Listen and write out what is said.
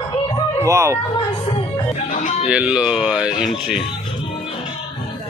Wow. Yellow entry.